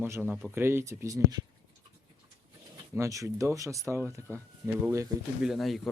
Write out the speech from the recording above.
Може, вона покриється пізніше. Вона чуть довша стала така, невелика, і тут біля неї.